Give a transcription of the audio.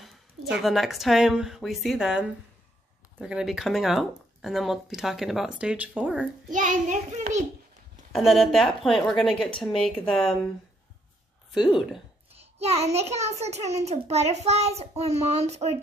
So the next time we see them, they're going to be coming out, and then we'll be talking about stage 4. Yeah, and they're going to be... And then at that point, we're going to get to make them food. Yeah, and they can also turn into butterflies or moms or